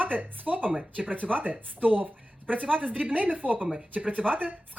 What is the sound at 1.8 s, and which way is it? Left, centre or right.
Speech, right.